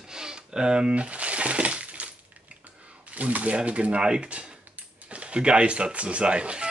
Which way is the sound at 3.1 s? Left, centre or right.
Right.